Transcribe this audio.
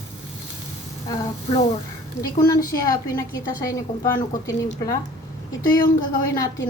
Flour. Hindi ko na siya pinakita sa inyo kung paano ko tinimpla. Ito yung gagawin natin.